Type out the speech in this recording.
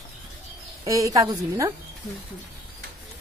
এই কাগজগুলি না?